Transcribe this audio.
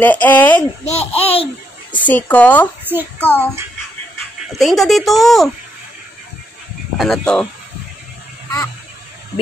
Leeg. Leeg. Siko. Siko. Tingin ka dito. Ano to? Ah.